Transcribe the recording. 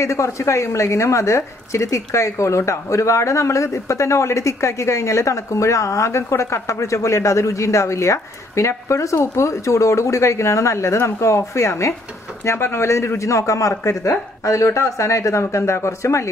ഇത് കുറച്ച് കഴിയുമ്പോഴേക്കിനും അത് ഇച്ചിരി തിക്കായിക്കോളൂ കേട്ടോ. ഒരുപാട് നമ്മൾ ഇപ്പൊ തന്നെ ഓൾറെഡി തിക്കാക്കി കഴിഞ്ഞാൽ തണുക്കുമ്പോൾ ആകെ കൂടെ കട്ട പിടിച്ച പോലെ ഉണ്ട്, അത് രുചി ഉണ്ടാവില്ല. പിന്നെ എപ്പോഴും സൂപ്പ് ചൂടോട് കൂടി കഴിക്കുന്നതാണ് നല്ലത്. നമുക്ക് ഓഫ് ചെയ്യാമേ. ഞാൻ പറഞ്ഞ പോലെ ഇതിന്റെ രുചി നോക്കാൻ മറക്കരുത്. അതിലോട്ട് അവസാനമായിട്ട് നമുക്ക് എന്താ കുറച്ച് മല്ലി.